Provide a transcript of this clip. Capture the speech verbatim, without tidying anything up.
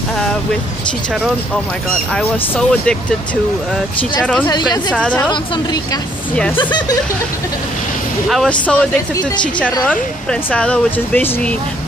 Uh, with chicharrón. Oh my god, I was so addicted to uh, chicharrón Las quesadillas de prensado. Chicharrón son ricas. Yes. I was so addicted to chicharrón prensado, which is basically